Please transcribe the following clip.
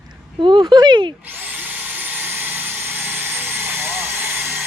อุ้ย